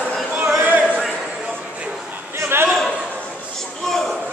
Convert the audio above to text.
Get him, Evan.